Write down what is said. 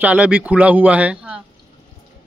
शौचालय भी खुला हुआ है। हाँ।